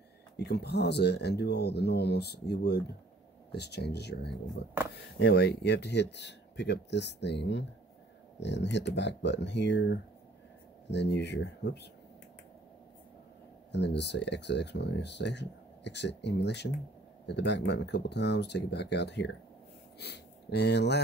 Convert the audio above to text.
You can pause it and do all the normals you would. This changes your angle, but anyway, you have to pick up this thing, then hit the back button here, and then use your, whoops, and then just say exit emulation, exit emulation. Hit the back button a couple times, take it back out here. And last.